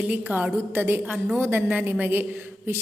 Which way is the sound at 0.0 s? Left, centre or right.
Right.